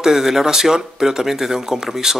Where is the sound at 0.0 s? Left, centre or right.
Centre.